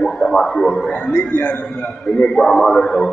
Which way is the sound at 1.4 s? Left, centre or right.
Left.